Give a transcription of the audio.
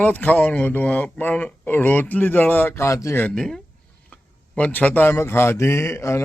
સરસ ખાવાનું હતું, પણ રોટલી જરા કાચી હતી, પણ છતાં અમે ખાધી અને.